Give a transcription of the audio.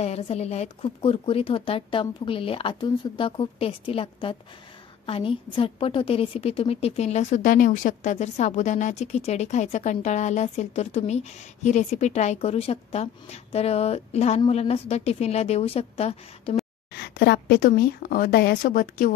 तयार झालेले आहेत. खूप कुरकुरीत होतात, टम फुगलेले, आतूनसुद्धा खूप टेस्टी लागतात आणि झटपट होते रेसिपी. तुम्ही टिफिनलासुद्धा नेऊ शकता. जर साबुदाणाची खिचडी खायचा कंटाळा आला असेल तर तुम्ही ही रेसिपी ट्राय करू शकता. तर लहान मुलांनासुद्धा टिफिनला देऊ शकता तुम्ही. तर आप्पे तुम्ही दह्यासोबत किंवा